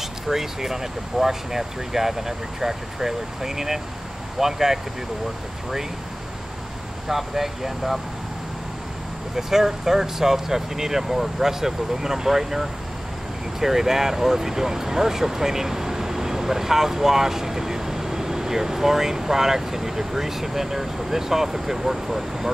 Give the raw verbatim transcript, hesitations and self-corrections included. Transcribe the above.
Three, so you don't have to brush and have three guys on every tractor trailer cleaning it. One guy could do the work of three. On top of that, you end up with a third, third soap, so if you need a more aggressive aluminum brightener, you can carry that, or if you're doing commercial cleaning, you can put a house wash, you can do your chlorine products and your degreasers in there. So this also could work for a commercial.